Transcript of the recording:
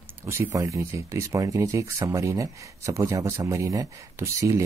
उसी पॉइंट के नीचे। तो इस पॉइंट के नीचे एक सबमरीन है, सपोज यहाँ पर सबमरीन है, तो सी।